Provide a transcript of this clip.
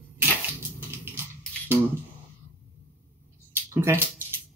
Okay.